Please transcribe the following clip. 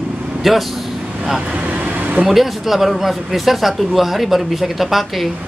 Jos. Nah, kemudian setelah baru masuk freezer 1-2 hari baru bisa kita pakai.